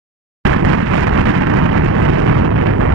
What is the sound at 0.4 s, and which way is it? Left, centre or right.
Vehicle, right.